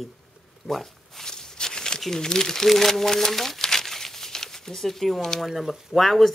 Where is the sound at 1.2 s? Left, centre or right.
Centre.